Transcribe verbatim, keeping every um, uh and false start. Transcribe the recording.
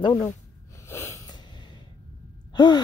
No, no.